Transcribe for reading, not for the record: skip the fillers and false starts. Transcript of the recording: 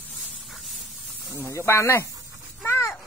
Yuk ban anai.